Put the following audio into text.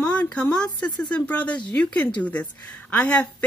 On, come on, sisters and brothers, you can do this. I have